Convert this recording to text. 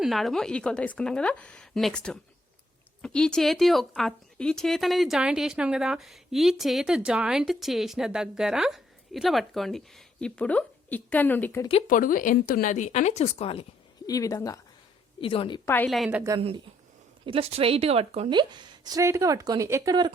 నడుము ఈ కొలత తీసుకున్నాం కదా. నెక్స్ట్ ఈ చేతి అనేది జాయింట్ చేసినాం కదా, ఈ చేతి జాయింట్ చేసిన దగ్గర ఇట్లా పట్టుకోండి. ఇప్పుడు ఇక్కడ నుండి ఇక్కడికి పొడుగు ఎంత ఉన్నది అని చూసుకోవాలి. ఈ విధంగా ఇదిగోండి, పై లైన్ దగ్గర నుండి ఇట్లా స్ట్రైట్గా పట్టుకోండి. స్ట్రైట్గా పట్టుకొని ఎక్కడి వరకు